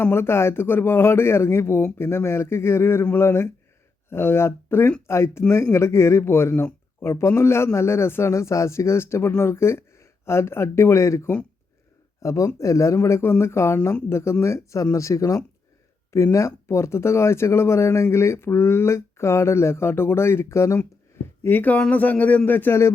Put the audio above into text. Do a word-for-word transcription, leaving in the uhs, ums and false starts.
നമ്മൾ താഴത്തേക്ക് ഒരുപാട് ഇറങ്ങി പോവും. പിന്നെ മേലേക്ക് കയറി വരുമ്പോഴാണ് അത്രയും ഹൈറ്റിൽ നിന്ന് ഇങ്ങോട്ട് കയറി പോരണം. കുഴപ്പമൊന്നുമില്ല, നല്ല രസമാണ്. സാഹസികത ഇഷ്ടപ്പെടുന്നവർക്ക് അടിപൊളിയായിരിക്കും. അപ്പം എല്ലാവരും ഇവിടെയൊക്കെ ഒന്ന് കാണണം, ഇതൊക്കെ ഒന്ന് സന്ദർശിക്കണം. പിന്നെ പുറത്തത്തെ കാഴ്ചകൾ പറയുകയാണെങ്കിൽ ഫുള്ള് കാടല്ലേ, കാട്ടുകൂടെ ഇരിക്കാനും. ഈ കാണുന്ന സംഗതി എന്താ വെച്ചാൽ.